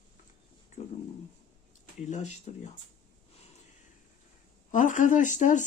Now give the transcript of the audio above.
Görün ilaçtır ya. Arkadaşlar.